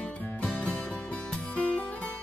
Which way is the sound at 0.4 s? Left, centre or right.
Centre.